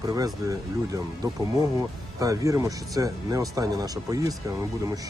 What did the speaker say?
Привезли людям допомогу та віримо, що це не остання наша поїздка. Ми будемо ще.